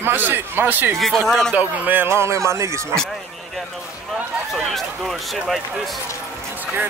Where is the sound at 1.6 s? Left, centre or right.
Right.